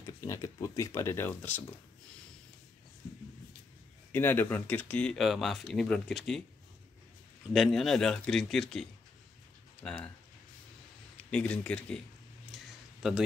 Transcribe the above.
Penyakit putih pada daun tersebut. Ini ada brown kirki, maaf, ini brown kirki, dan ini adalah green kirki. Nah, ini green kirki. Tentunya.